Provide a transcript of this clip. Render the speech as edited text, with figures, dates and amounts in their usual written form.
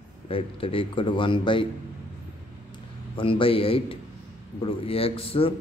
Right, that equal to 1 by 1 by 8. ఇప్పుడు X.